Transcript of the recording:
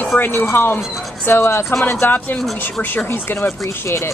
For a new home. So come and adopt him. We're sure he's going to appreciate it.